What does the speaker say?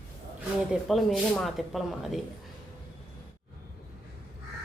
మీ తిప్పలు మీది, మా తిప్పలు మాది.